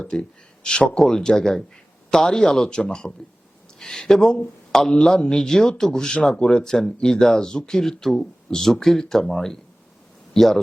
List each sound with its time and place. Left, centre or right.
0.1 s speech: centre